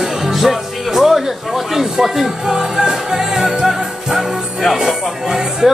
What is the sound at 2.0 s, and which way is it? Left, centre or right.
A woman's voice, centre.